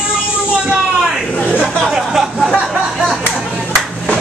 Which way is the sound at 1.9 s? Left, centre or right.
Centre.